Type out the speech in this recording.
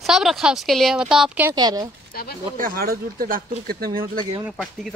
सब रखा उसके लिए। बताओ आप क्या कह रहे हो? ଗୋଟେ ହାଡ଼ ଜୁଡ଼ତେ ଡାକ୍ତର କେତେ ମେହନତ ଲାଗେ, ମାନେ ପାଟିକି।